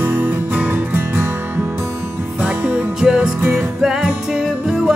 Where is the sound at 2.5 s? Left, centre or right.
Right.